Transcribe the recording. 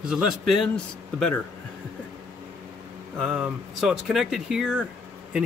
Because the less bends, the better. So it's connected here and